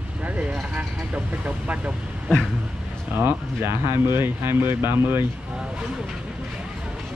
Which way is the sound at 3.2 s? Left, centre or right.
Right.